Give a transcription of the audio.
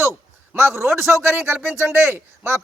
మాకు రోడ్డు సౌకర్యం కల్పించండి. మా.